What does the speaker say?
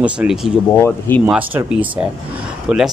उसने लिखी जो बहुत ही मास्टरपीस है। तो लेट्स।